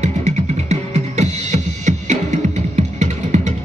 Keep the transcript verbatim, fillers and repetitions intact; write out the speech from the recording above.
(no speech)